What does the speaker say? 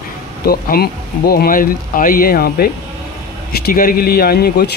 तो हम वो हमारे आई है यहाँ पे स्टिकर के लिए आई है कुछ।